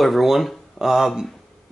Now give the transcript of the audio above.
Everyone.